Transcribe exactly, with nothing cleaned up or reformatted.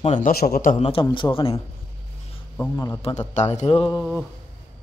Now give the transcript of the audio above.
Mỗi lần đó sọ có tàu nó cho mình xua cái này. Bông nó là bận tạt tạt thế.